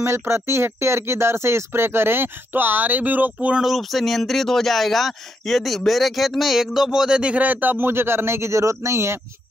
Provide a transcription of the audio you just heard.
ml प्रति hectare की दर से स्प्रे करें तो RAB रोग पूर्ण रूप से नियंत्रित हो जाएगा। यदि मेरे खेत में एक दो पौधे दिख रहे हैं तब मुझे करने की ज़रूरत नहीं है।